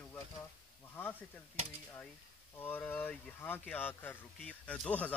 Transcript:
हुआ था, वहाँ से चलती हुई आई और यहाँ के आकर रुकी। 2000।